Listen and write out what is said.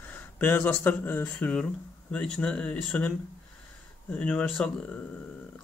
Beyaz astar sürüyorum ve içine Isonem Universal.